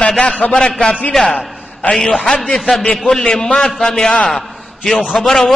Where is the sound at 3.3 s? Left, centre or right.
Centre.